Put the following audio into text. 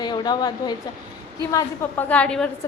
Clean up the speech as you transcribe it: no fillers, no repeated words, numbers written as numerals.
एवढा वाद व्हायचा की माझे पप्पा गाडीवरच.